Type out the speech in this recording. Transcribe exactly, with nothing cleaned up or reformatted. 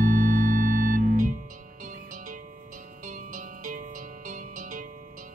(no speech)